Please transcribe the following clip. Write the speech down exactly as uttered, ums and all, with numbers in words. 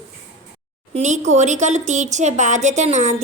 నీ కోరికలు తీర్చే బాధ్యత నాది.